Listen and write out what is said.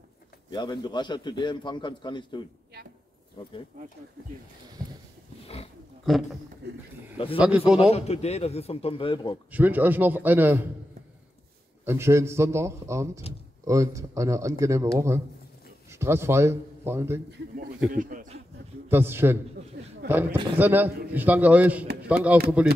Ja, wenn du Russia Today empfangen kannst, kann ich's tun. Ja. Okay. Gut. Danke, Das ist nicht von Gunnar. Russia Today, das ist vom Tom Wellbrock. Ich wünsche euch noch einen schönen Sonntagabend und eine angenehme Woche. Stressfrei vor allen Dingen. Das ist schön. Dann in diesem Sinne, ich danke euch, ich danke auch der Polizei.